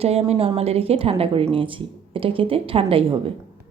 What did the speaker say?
আমি নর্মালে রেখে ঠান্ডা করে নিয়েছি। এটা খেতে ঠান্ডাই হবে।